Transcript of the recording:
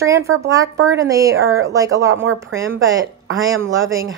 Strand for Blackbird, and they are like a lot more prim, but I am loving